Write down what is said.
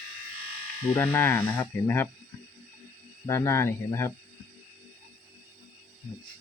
ดูด้านหน้านะครับ เห็นไหมครับ ด้านหน้านี่เห็นไหมครับ